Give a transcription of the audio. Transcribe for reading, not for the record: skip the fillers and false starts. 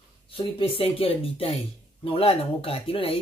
Soki mpe 5 heures du temps ye na olala nango kaka te. Lo.